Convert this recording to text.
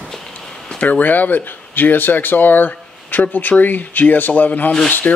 There we have it, GSXR Triple Tree GS1100 steering.